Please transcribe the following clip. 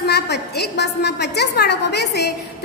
એક બસમાં 50 બાળકો બેસે.